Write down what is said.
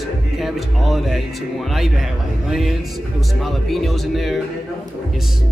cabbage, all of that into one. I even had like onions. There was some jalapenos in there. It's